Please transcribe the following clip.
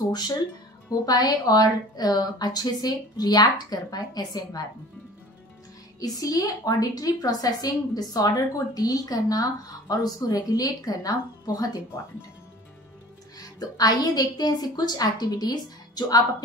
Social हो पाए और अच्छे से रिएक्ट कर पाए ऐसे एनवायरनमेंट में। इसलिए auditory processing disorder को डील करना और उसको रेगुलेट करना बहुत इंपॉर्टेंट है। तो आइए देखते हैं ऐसी कुछ एक्टिविटीज जो आप अपने